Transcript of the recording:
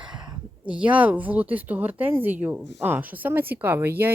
Я волотисту гортензію, що саме цікаве, я